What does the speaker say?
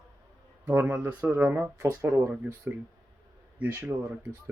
Normalde sarı ama fosfor olarak gösteriyor. Yeşil olarak gösteriyor.